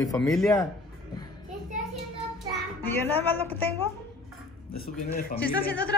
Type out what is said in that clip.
Mi familia. ¿Qué está haciendo trampa? ¿Y yo nada más lo que tengo? Eso viene de familia. ¿Sí está haciendo trampa?